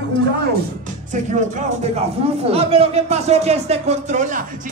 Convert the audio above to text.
Jurados se equivocaron de gafufo. Ah, pero ¿qué pasó? Que este controla. Si